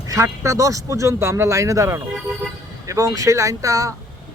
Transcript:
7:10 পর্যন্ত আমরা লাইনে দাঁড়ানো, এবং সেই লাইনটা